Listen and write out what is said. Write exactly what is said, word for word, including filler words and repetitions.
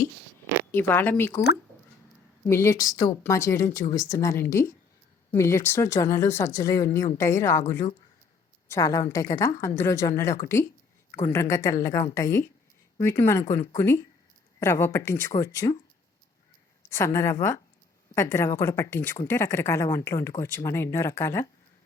ఇవాళ మీకు మిల్లెట్స్తో ఉప్మా చేయడం చూపిస్తున్నానండి. మిల్లెట్స్లో జొన్నలు, సజ్జలు ఇవన్నీ ఉంటాయి, రాగులు చాలా ఉంటాయి కదా. అందులో జొన్నలు ఒకటి గుండ్రంగా తెల్లగా ఉంటాయి. వీటిని మనం కొనుక్కుని రవ్వ పట్టించుకోవచ్చు. సన్న రవ్వ, పెద్ద రవ్వ కూడా పట్టించుకుంటే రకరకాల వంటలు వండుకోవచ్చు మనం, ఎన్నో రకాల.